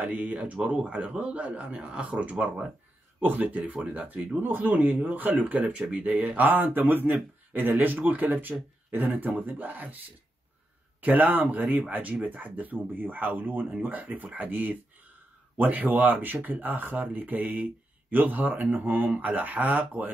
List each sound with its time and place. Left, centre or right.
0.0 s a man's voice: right
3.2 s speech: right
4.4 s speech: right
11.0 s speech: right